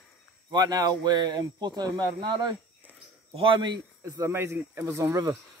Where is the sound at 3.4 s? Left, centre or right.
Right.